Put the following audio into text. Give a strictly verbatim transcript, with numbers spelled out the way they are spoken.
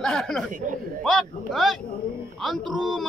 Wak, है, अन्त्रु।